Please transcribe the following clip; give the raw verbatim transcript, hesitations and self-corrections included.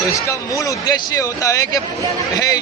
तो इसका मूल उद्देश्य होता है कि हे।